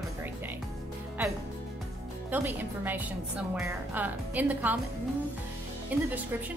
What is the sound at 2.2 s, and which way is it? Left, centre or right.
A woman's voice, centre.